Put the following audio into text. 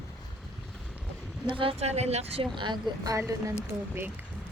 Nakaka-relax yung alon ng tubig.